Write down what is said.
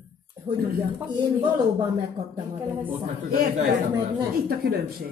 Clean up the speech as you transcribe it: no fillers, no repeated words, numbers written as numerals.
Hogy mondjam, én valóban megkaptam a devizát. Ott meg Érted? Meg nem. Itt a különbség.